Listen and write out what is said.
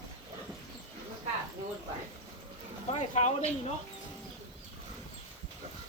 มันขาดโยนไป ควายขาวได้นี่เนาะ